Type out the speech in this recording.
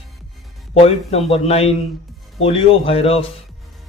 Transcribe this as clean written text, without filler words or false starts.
Point number 9, polio virus.